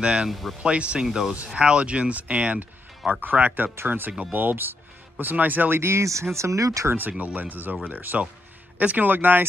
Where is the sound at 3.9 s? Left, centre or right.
Right.